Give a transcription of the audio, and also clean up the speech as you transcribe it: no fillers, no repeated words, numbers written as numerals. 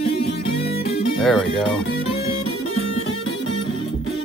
There we go.